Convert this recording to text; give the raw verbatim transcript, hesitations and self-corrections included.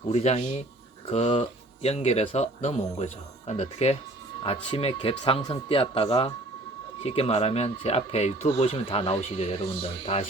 우리 장이 그 연결해서 넘어온 거죠. 근데 어떻게 아침에 갭 상승 띄었다가 쉽게 말하면 제 앞에 유튜브 보시면 다 나오시죠. 여러분들 다.